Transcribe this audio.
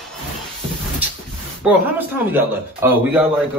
Bro, how much time we got left? Oh, we got like